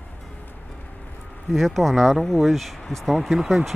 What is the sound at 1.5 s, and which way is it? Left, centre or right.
Speech, centre.